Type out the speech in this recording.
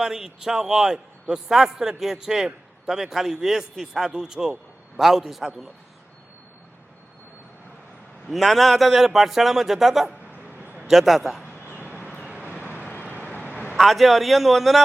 ઈચ્છા હોય તો શાસ્ત્ર કહે છે, તમે ખાલી વેશથી સાધુ છો, ભાવથી સાધુ નથી. નાના હતા ત્યારે પાઠશાળામાં જતા હતા. આજે અરિહંત વંદના.